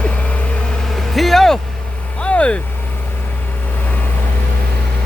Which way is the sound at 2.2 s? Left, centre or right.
Left.